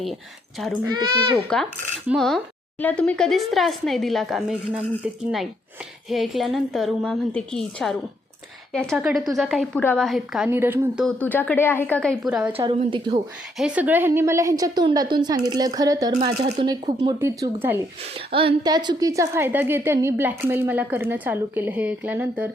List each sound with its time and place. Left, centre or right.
1.5 s speech: centre
6.1 s speech: centre
11.2 s a woman's voice: centre
12.5 s speech: right
13.6 s a woman's voice: centre
16.1 s speech: right; by 17.7 s centre
18.3 s a woman's voice: right; by 22.4 s centre